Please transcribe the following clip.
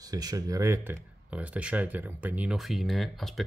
Se doveste scegliere un pennino fine, aspettate.